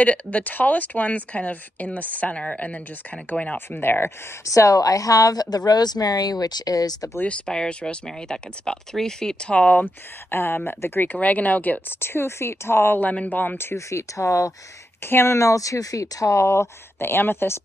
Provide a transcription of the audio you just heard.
The tallest ones kind of in the center and then just kind of going out from there. So I have the rosemary, which is the Blue Spires rosemary that gets about 3 feet tall. The Greek oregano gets 2 feet tall, lemon balm 2 feet tall, chamomile 2 feet tall, the amethyst